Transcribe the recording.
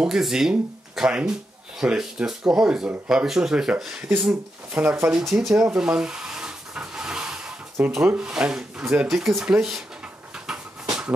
So gesehen kein schlechtes Gehäuse. Habe ich schon schlechter. Ist von der Qualität her, wenn man so drückt, ein sehr dickes Blech.